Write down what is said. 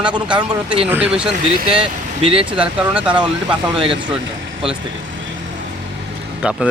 না কোনো কারণবশত এই নোটিফিকেশন দেরিতে বেরিয়েছে, যার কারণে তারা already pass out হয়ে গেছে স্টুডেন্টরা কলেজ থেকে। তো আপনাদের।